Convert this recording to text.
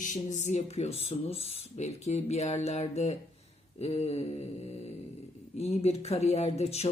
İşinizi yapıyorsunuz. Belki bir yerlerde iyi bir kariyerde.